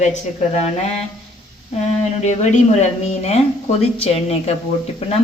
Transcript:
வச்சிருக்கிறதான என்னுடைய வெடிமுரல் மீனை கொதிச்ச எண்ணெய்க்க போட்டு இப்போ நான்.